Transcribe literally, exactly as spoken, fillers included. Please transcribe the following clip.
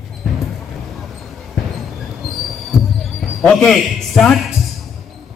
Okay, start.